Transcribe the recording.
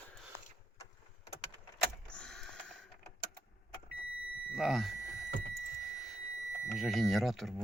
Да. Може, генератор.